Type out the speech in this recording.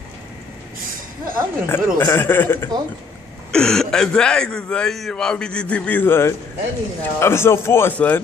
I'm in the middle of something. What the fuck? Exactly, son. You YBG TV, son. Anyhow. Episode 4, son.